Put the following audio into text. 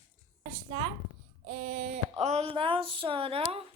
Arkadaşlar, ondan sonra.